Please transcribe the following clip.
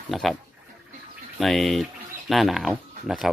นะครับ ในหน้าหนาวนะครับ